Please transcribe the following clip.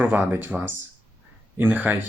Провадить вас, і нехай.